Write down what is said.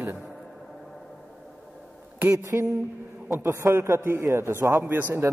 Geht hin und bevölkert die Erde. So haben wir es in der